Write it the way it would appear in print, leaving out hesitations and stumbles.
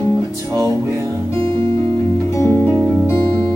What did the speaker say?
I told you.